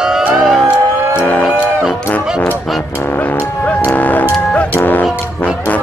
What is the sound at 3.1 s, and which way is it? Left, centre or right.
Music, left.